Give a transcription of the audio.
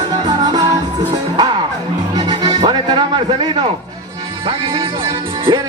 Ah, ¿dónde estará Marcelino? Viene.